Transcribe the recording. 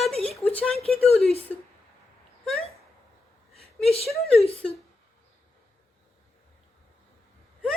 İlk uçan kedi oluyorsun. Ha? Meşhur oluyorsun.